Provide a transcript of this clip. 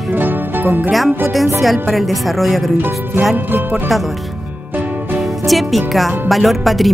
Con gran potencial para el desarrollo agroindustrial y exportador. Chepica, valor patrimonio.